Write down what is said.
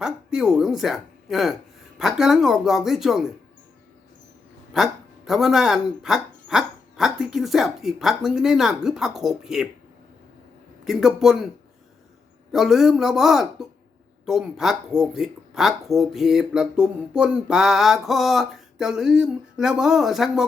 ผักติ้วจั่งซี้ ผักกำลังออกดอกในช่วงนี้ ผัก ถ้ามันว่าอันผักที่กินแซ่บอีกผักหนึ่งในน้ำคือผักโขบเห็บ กินกับป่น เจ้าลืมแล้วบ่ ต้มผักโขบเห็บ ผักโขบเห็บแล้วต้มป่นปลาค่อ เจ้าลืมแล้วบ่ สั่งบ่